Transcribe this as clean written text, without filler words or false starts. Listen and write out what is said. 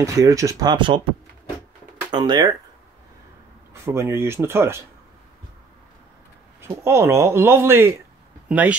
Clear just pops up on there for when you're using the toilet. So all in all, lovely, nice.